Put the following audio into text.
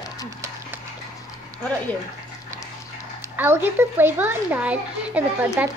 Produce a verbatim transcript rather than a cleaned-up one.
What about you? I will give the flavor a nine and the fun fact.